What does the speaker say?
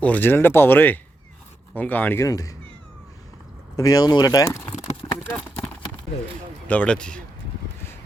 ഒറിജിനലിന്റെ പവറേ അവൻ കാണിക്കുന്നുണ്ട്. ഇതൊക്കെ ഞാൻ ഊരട്ടെ. ഇതവിടെ എത്തി.